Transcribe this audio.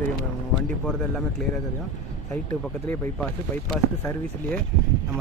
தெரியும். வண்டி போகிறது எல்லாமே கிளியராக தெரியும். சைட்டு பக்கத்துலேயே பைபாஸுக்கு சர்வீஸ்லேயே நம்ம.